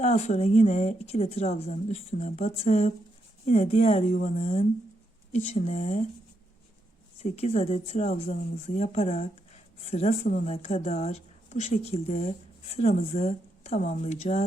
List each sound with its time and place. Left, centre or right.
0.0 s speech: left
7.2 s speech: left